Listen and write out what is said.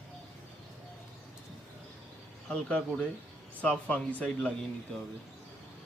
হালকা করে সাফ ফাঙ্গিসাইড লাগিয়ে নিতে হবে।